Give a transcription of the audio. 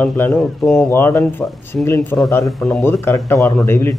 Plan. இப்போ warden single inferno target பண்ணும்போது கரெக்டாக வார்டனோட எபிலிட்டி.